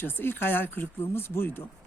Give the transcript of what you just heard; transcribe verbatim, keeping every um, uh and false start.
İlk hayal kırıklığımız buydu.